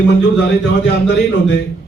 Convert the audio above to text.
मंजूर झाले तेव्हा ते आमदारही नव्हते.